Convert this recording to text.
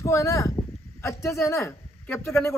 को है ना अच्छे से है ना कैप्चर करने।